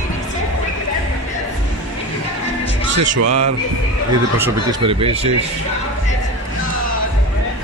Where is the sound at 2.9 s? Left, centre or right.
Right.